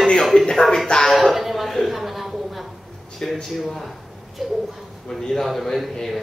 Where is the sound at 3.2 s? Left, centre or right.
Centre.